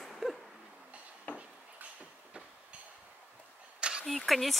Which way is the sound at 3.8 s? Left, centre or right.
Right.